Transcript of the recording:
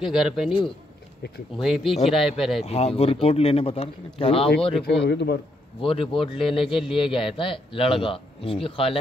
के घर पे नहीं, वहीं पे किराए पे रहती थी। वो रिपोर्ट लेने बता रहे थे क्या? हाँ, वो रिपोर्ट लेने के लिए गया था लड़का, उसकी खाला।